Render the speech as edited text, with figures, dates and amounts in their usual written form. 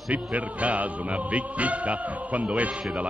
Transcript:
Se per caso una vecchietta quando esce dalla